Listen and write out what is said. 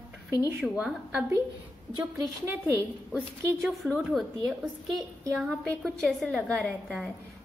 Finish हुआ। अभी जो कृष्ण थे उसकी जो फ्लूट होती है उसके यहाँ पे कुछ ऐसे लगा रहता है।